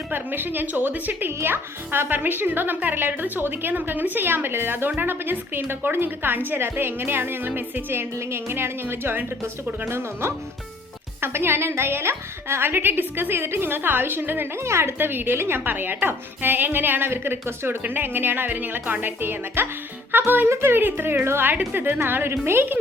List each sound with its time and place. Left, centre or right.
0.1 s a woman's voice: right
9.9 s speech: right
14.5 s speech: right